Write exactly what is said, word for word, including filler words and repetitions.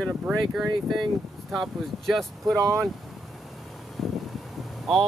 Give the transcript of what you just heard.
Gonna break or anything. This top was just put on. All